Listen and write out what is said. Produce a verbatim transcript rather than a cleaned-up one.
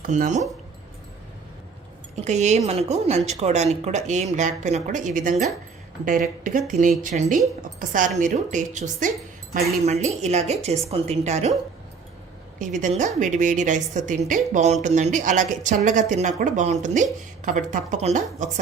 కుందాము. ఇంకా ఏం మనకు నంచుకోవడానికి కూడా ఏం లేకపోయినా కూడా ఈ విధంగా డైరెక్ట్గా తినేయచ్చండి. ఒక్కసారి మీరు టేస్ట్ చూస్తే మళ్ళీ మళ్ళీ ఇలాగే చేసుకొని తింటారు. ఈ విధంగా వేడి వేడి రైస్తో తింటే బాగుంటుందండి. అలాగే చల్లగా తిన్నా కూడా బాగుంటుంది. కాబట్టి తప్పకుండా ఒకసారి.